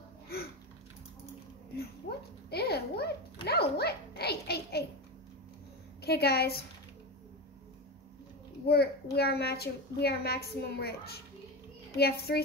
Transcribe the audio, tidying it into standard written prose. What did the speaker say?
No, what? Ew, what? No, what? Hey, hey, hey. Okay, guys. We are maximum rich. We have 3.